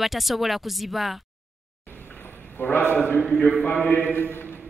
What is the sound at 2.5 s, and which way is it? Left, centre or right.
A man's voice, left.